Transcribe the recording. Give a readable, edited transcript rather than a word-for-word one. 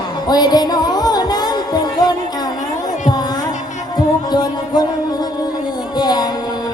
โอ้ยเดนอนางเป็นคนอาณาถาทุกข์จนคน แก่ง